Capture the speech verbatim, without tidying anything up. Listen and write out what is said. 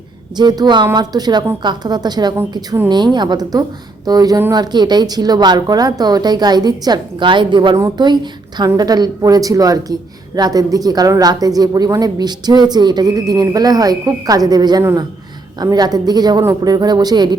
যেহেতু আমার তো সেরকম কাঁথা টাথা সেরকম কিছু নেই আপাতত, তো ওই জন্য আর কি এটাই ছিল বার করা, তো ওটাই গায়ে দিচ্ছি। আর গায়ে দেওয়ার মতোই ঠান্ডাটা পড়েছিল আর কি রাতের দিকে, কারণ রাতে যে পরিমাণে বৃষ্টি হয়েছে, এটা যদি দিনের বেলায় হয় খুব কাজে দেবে জানো না। আমি রাতের দিকে যখন ওপরের ঘরে বসে এডিট।